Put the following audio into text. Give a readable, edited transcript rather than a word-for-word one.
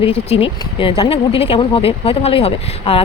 দিয়েছি চিনি। জানি না গুড় দিলে কেমন হবে, হয়তো ভালোই হবে। আর।